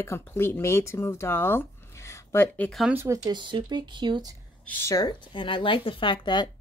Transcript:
Complete Made to Move doll, but it comes with this super cute shirt, and I like the fact that